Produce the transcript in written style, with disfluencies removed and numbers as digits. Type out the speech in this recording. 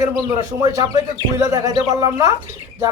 বন্ধুরা, সময় সাপেক্ষে কুইলা দেখাইতে পারলাম না।